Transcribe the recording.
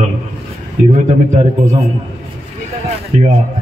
29 తారీఖు కోసం ఇక.